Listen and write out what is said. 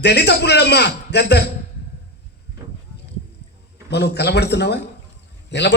దళిత పులుడమ్మా గద్దర్. మనం కలబడుతున్నావా?